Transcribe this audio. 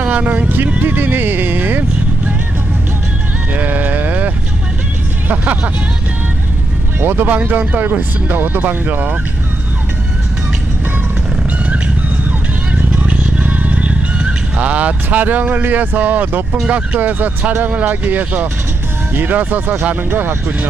하는 김PD님, 예. 오도방정 떨고 있습니다. 오도방정. 아, 촬영을 위해서 높은 각도에서 촬영을 하기 위해서 일어서서 가는 것 같군요.